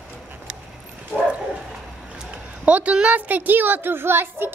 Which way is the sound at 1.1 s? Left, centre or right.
Right.